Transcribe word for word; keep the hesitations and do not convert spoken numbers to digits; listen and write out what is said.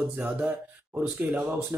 ज़्यादा है और उसके अलावा उसने।